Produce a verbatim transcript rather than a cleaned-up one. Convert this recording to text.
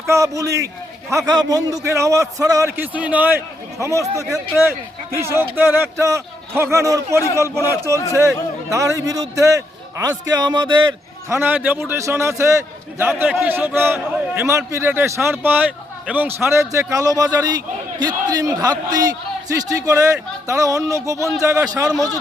ফাঁকা বুলি, ফাঁকা বন্দুকের আওয়াজ ছাড়া আর কিছুই নয়। সমস্ত ক্ষেত্রে কৃষকদের একটা ঠকানোর পরিকল্পনা চলছে। তারই বিরুদ্ধে আজকে আমাদের থানায় ডেপুটেশন আছে, যাতে কৃষকরা এমআরপি রেটে সার পায় এবং সারের যে কালোবাজারি, কৃত্রিম ঘাটতি সৃষ্টি করে তারা অন্য গোপন জায়গায় সার মজুত।